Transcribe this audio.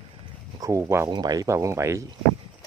Khu 347 347.